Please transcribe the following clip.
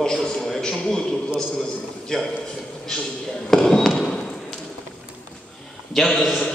Вашого села. Якщо були, то, будь ласка, назвіть. Дякую. Все. Більше запитань. Дякую за.